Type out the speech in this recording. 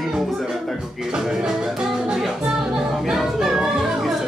Dinózeretek a gépbe, érted? Mi az? Ami az orrhangot.